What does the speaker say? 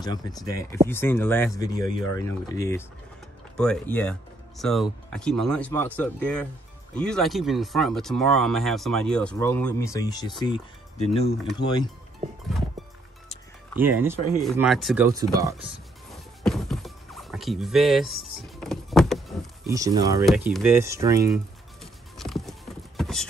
Jump into that. If you've seen the last video, you already know what it is. But yeah, so I keep my lunchbox up there. Usually I keep it in the front, but tomorrow I'm gonna have somebody else rolling with me, so you should see the new employee. Yeah, and this right here is my to-go-to box. I keep vests. You should know already. I keep vest, string,